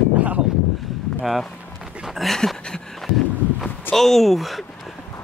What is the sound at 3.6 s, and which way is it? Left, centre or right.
Speech, centre.